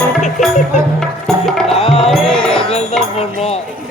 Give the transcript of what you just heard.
தான் பண்ணோம்.